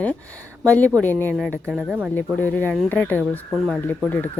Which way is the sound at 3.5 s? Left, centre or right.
Centre.